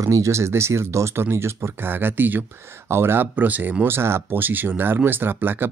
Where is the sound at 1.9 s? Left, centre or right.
Right.